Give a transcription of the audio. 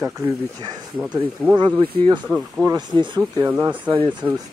Так любите смотреть. Может быть, ее скоро снесут, и она останется в